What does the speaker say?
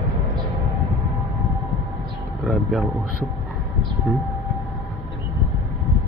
Grabe ang usok.